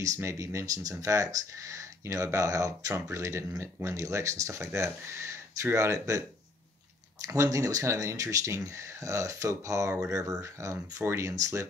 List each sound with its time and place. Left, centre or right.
0.0 s speech: right
7.2 s speech: right